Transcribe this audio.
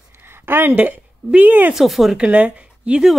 And BaSO4 இருக்குல்ல, இது.